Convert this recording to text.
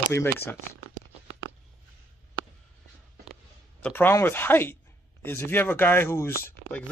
Hopefully it makes sense. The problem with height is if you have a guy who's like